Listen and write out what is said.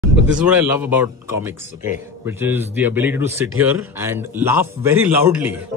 But this is what I love about comics, okay? Which is the ability to sit here and laugh very loudly.